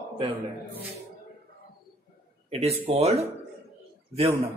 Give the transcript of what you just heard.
Wavelength. It is called wave number.